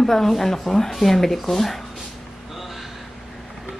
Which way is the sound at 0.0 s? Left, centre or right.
Centre.